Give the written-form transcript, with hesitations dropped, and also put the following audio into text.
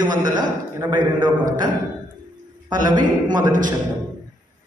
282వ పాట, పల్లవి మొదటి చరణం.